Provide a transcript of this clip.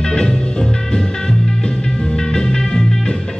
(no speech)